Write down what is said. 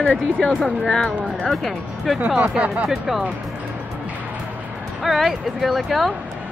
The details on that one. Okay, good call, Kevin. Good call. All right, is it going to let go?